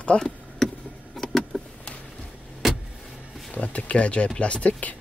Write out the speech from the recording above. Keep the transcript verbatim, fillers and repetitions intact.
طبعا التكاية جاي بلاستيك.